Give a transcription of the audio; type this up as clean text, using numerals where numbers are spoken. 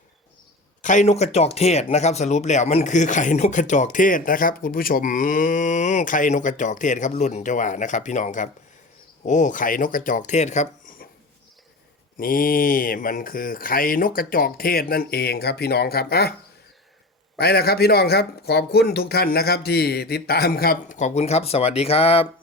ไข่นกกระจอกเทศนะครับ สรุปแล้วมันคือไข่นกกระจอกเทศนะครับ คุณผู้ชม ไข่นกกระจอกเทศครับรุ่นจะว่านะครับ พี่น้องครับ โอ้ไข่นกกระจอกเทศครับ นี่มันคือไข่นกกระจอกเทศนั่นเองครับ พี่น้องครับอ่ะ ไปแล้วครับพี่น้องครับ ขอบคุณทุกท่านนะครับที่ติดตามครับ ขอบคุณครับ สวัสดีครับ